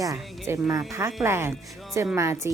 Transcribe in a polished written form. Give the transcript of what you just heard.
เจมมาพาร์คแลนด์ เจมมาจี